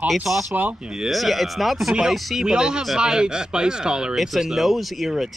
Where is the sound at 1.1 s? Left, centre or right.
Centre.